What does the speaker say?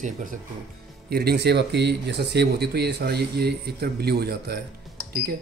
Save कर सकते हो। ये रीडिंग सेव आपकी जैसा सेव होती है तो ये सारा ये एक तरफ ब्लू हो जाता है, ठीक है।